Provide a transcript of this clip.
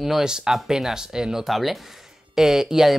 No es apenas notable. Y además